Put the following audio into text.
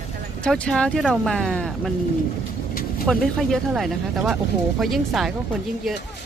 เช้าๆที่เรามามัน คนไม่ค่อยเยอะเท่าไหร่นะคะ แต่ว่าโอ้โหพอยิ่งสายก็คนยิ่งเยอะ